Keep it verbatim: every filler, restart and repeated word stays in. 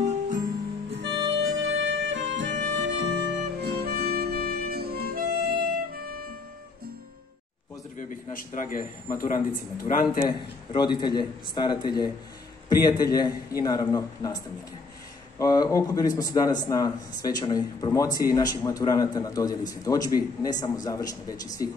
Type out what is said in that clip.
Pozdravio bih naše drage maturantice i maturante, roditelje, staratelje, prijatelje i naravno nastavnike. Okupili smo se danas na svečanoj promociji naših maturanata na dodjeli svjedodžbi, ne samo završne, već i svih.